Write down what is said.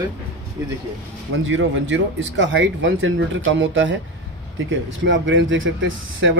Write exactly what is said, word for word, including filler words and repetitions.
ये देखिए one zero one zero, इसका height one centimetre कम होता है, ठीक है। इसमें आप ग्रेन्स देख सकते हैं सेवन।